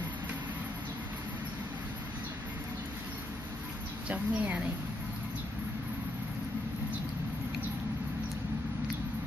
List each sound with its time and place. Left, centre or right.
4.1 s a woman's voice: centre